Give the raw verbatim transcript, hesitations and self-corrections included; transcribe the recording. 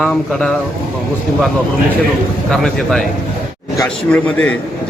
कडा मुस्लिम बांधवाकडून निषेध करण्यात येत आहे. काश्मीरमध्ये.